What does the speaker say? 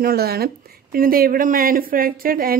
ഉള്ളതാണ്. പിന്നെ ഇവിടെ മാനുഫാക്ചേർഡ് ആൻഡ്